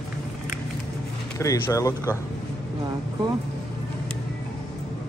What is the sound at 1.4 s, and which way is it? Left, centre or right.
Speech, centre.